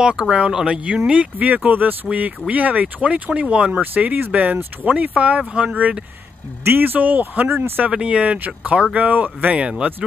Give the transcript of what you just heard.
Walk around on a unique vehicle this week. We have a 2021 Mercedes-Benz 2500 diesel 170-inch cargo van. Let's do